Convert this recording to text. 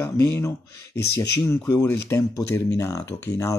Meno, e sia 5 ore il tempo terminato, che in